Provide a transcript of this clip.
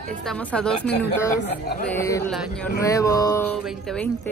Estamos a 2 minutos del año nuevo 2020.